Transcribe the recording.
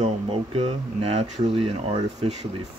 Mocha, naturally and artificially.